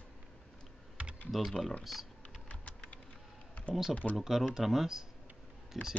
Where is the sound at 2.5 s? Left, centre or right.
Left.